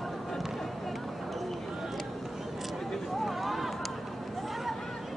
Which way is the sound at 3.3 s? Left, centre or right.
Centre.